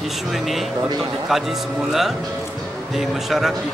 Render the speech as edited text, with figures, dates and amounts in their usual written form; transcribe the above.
Isu ini untuk dikaji semula di mesyuarat.